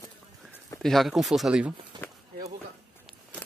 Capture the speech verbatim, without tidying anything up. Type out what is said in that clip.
Tem jaca com força ali, viu? Eu vou.